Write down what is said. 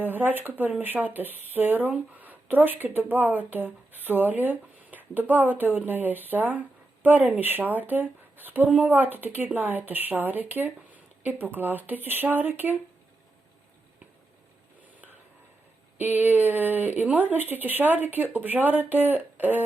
Гречку перемішати з сиром, трошки додати солі, додати одне яйце, перемішати, сформувати такі, знаєте, шарики і покласти ті шарики. І можна ще ті шарики обжарити.